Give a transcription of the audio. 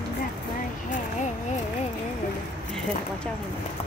Back my head. Watch out, honey.